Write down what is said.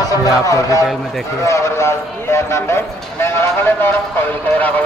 ये आप लोग डिटेल में देखिए।